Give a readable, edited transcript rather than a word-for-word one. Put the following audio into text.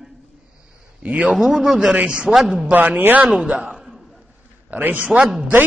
یهودو د رشوت بانیانو ده، رشوت دی.